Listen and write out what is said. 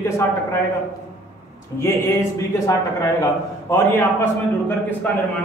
के साथ टकराएगा, ये ए इस बी के साथ टकराएगा, और ये आपस में जुड़कर किसका निर्माण